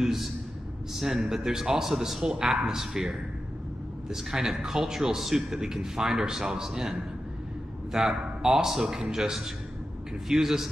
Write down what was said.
Sin, but there's also this whole atmosphere, this kind of cultural soup that we can find ourselves in that also can just confuse us.